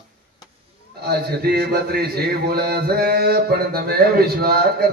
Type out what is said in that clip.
આ સતી બત્રીસી બોલે છે, પણ તમે વિશ્વાસ.